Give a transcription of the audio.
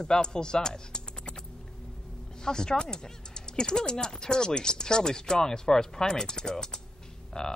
About full size. How strong is it? He's really not terribly, terribly strong as far as primates go.